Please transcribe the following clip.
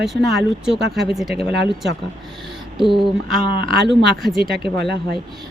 সোনা আলুর চোকা খাবে, যেটাকে বলে আলুর চকা, তো আলু মাখা যেটাকে বলা হয়।